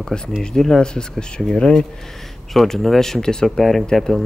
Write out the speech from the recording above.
Kas neišdilęs, viskas čia gerai. Žodžiu, nuvešim tiesiog perrinkt ją pilnai.